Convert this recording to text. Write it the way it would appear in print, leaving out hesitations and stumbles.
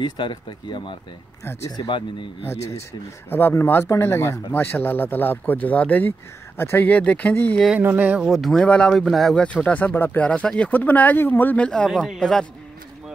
20 तारीख तक ये इमारत है। अच्छा। इसके बाद में नहीं। अच्छा, अब आप नमाज़ पढ़ने लगे हैं, माशाअल्लाह, अल्लाह ताला आपको जज़ा दे जी। अच्छा ये देखें जी, ये इन्होंने वो धुएं वाला भी बनाया हुआ है, छोटा सा बड़ा प्यारा सा। ये खुद बनाया जी मुल बाजार?